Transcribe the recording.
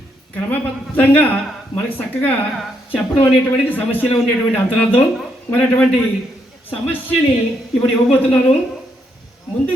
క్రమబద్ధంగా మనకు చక్కగా చెప్పడం అనేటువంటిది సమస్యలో ఉండేటువంటి అంతరార్థం. మరి అటువంటి సమస్యని ఇప్పుడు ఇవ్వబోతున్నాను. ముందు.